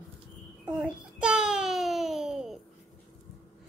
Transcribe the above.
Okay.